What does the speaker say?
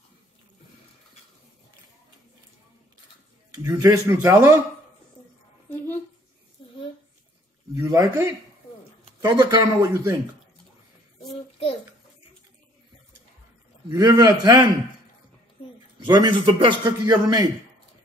Do you taste Nutella? Mm-hmm. Mm-hmm. Do you like it? Tell the camera what you think. Good. You give it a 10. So that means it's the best cookie you ever made.